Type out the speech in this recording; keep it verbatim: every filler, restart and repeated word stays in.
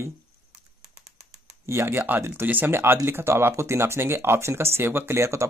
ये आ गया आदिल। तो जैसे हमने आदिल लिखा तो अब आपको तीन ऑप्शन आएंगे, ऑप्शन का, सेव का, क्लियर का। तो।